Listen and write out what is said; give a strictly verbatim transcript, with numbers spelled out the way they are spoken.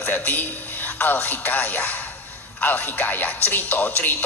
Dadi al-hikayah. Al-hikayah, cerita-cerita.